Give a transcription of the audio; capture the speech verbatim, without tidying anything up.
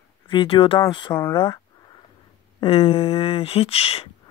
Videodan sonra e, hiç.